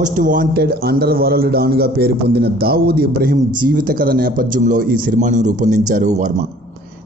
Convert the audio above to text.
Most wanted under world డాన్గా పేరు పొందిన దావూద్ ఇబ్రహీం జీవిత కథ నేపథ్యంలో ఈ సినిమాను రూపొందించారు వర్మ.